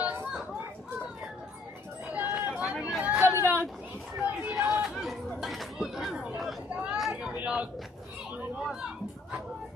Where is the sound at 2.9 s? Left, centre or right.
Centre.